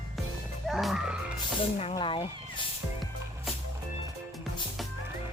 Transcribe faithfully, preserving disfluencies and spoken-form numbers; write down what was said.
เบิ่ง เบิ่งหนังหลาย